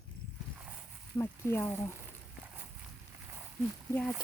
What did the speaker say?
มาเกี่ยว หญ้า